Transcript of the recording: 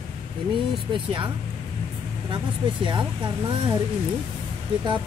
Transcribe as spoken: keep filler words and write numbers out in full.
Ini spesial. Kenapa spesial? Karena hari ini kita